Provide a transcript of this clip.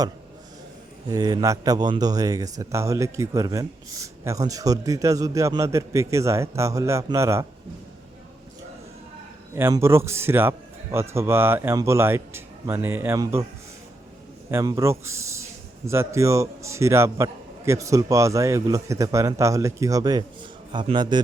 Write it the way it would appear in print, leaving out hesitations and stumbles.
নাকটা বন্ধ হয়ে গেছে, তাহলে কি করবেন? এখন সর্দিটা যদি আপনাদের পেকে যায় তাহলে আপনারা অ্যামব্রক্স সিরাপ অথবা অ্যাম্বোলাইট, মানে অ্যামব্রক্স জাতীয় সিরাপ বা ক্যাপসুল পাওয়া যায়, এগুলো খেতে পারেন। তাহলে কি হবে, আপনাদের